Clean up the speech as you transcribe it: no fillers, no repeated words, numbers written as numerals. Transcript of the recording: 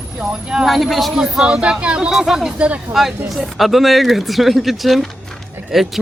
Yani 5 gün sonra. Kalacak yer bulamazsan bizde de kalabilirsin. Adana'ya götürmek için ekmek.